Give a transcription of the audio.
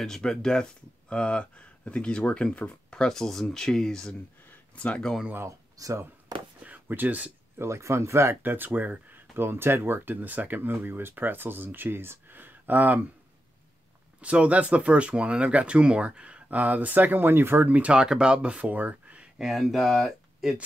But Death, I think he's working for Pretzels and Cheese, and it's not going well. So, which is, like, fun fact, that's where Bill and Ted worked in the second movie, was Pretzels and Cheese. So that's the first one, and I've got two more. The second one you've heard me talk about before, and it's